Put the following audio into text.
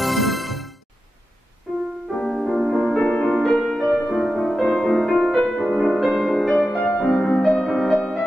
(no speech)